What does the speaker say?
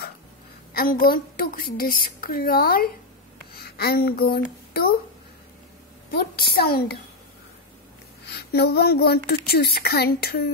I'm going to scroll. I'm going to put sound. Now I'm going to choose control.